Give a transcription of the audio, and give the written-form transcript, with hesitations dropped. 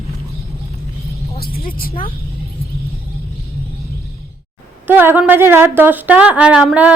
Ostrich না? তো এখন বাজে রাত 10টা, আর আমরা